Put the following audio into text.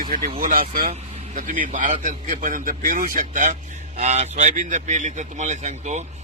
साठी ओलं असं तर तुम्ही 12 तारखेपर्यंत पेरू शकता. सोयाबीन जर पेरली तर तुम्हाला सांगतो.